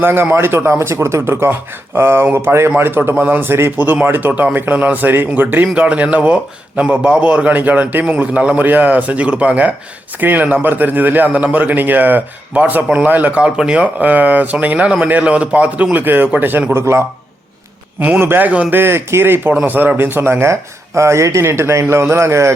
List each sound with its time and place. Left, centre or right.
0.0 s speech: right
18.0 s speech: right
18.8 s speech: right